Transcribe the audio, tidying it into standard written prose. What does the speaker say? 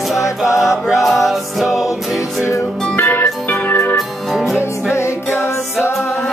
Like Bob Ross told me to. Let's make us a